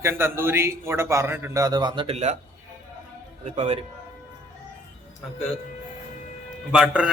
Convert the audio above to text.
Chicken tandoori കൂടെ പറഞ്ഞിട്ടുണ്ട്, അത് വന്നിട്ടില്ല, അതിപ്പോ വരും. നമുക്ക് ബട്ടർ.